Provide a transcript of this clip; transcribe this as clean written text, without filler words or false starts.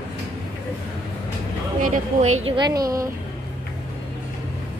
Ini ada kue juga nih.